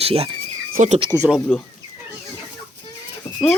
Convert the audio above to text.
Я фоточку зроблю. Ну,